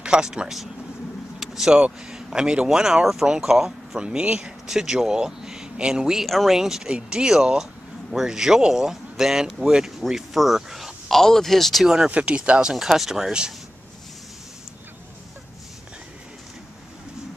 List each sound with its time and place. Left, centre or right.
0.0 s speech: centre
4.0 s speech: right
6.2 s speech: centre
11.1 s speech: centre
11.8 s speech: centre
12.1 s speech: right